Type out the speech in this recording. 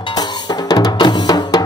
(no speech)